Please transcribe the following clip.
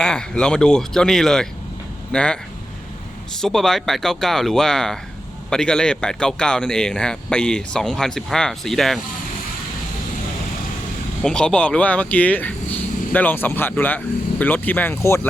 อ่ะเรามาดูเจ้านี่เลย นะฮะ Superbike 899 หรือว่า Panigale 899 นั่นเองนะฮะ ปี 2015 สีแดง ผมขอบอกเลยว่าเมื่อกี้ ได้ลองสัมผัสดูแล้ว เป็นรถที่แม่งโคตร